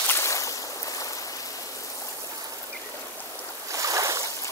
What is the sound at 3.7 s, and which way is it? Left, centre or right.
Boat, right.